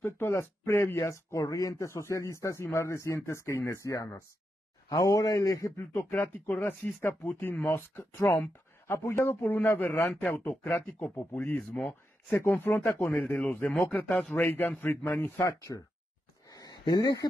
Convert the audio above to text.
Respecto a las previas corrientes socialistas y más recientes keynesianas. Ahora el eje plutocrático racista Putin-Musk-Trump, apoyado por un aberrante autocrático populismo, se confronta con el de los demócratas Reagan, Friedman y Thatcher. El eje